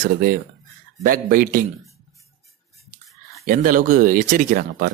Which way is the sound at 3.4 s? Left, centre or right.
Right.